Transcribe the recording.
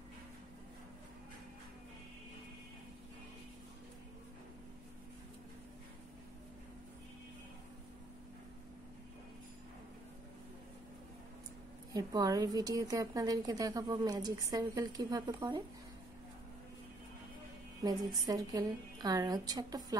এর পরের ভিডিওতে আপনাদেরকে দেখাবো ম্যাজিক সার্কেল কিভাবে করে, ম্যাজিক সার্কেল আর হচ্ছে একটা।